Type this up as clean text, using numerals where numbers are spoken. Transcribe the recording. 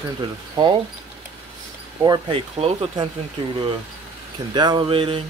Into this hole, or pay close attention to the candela rating.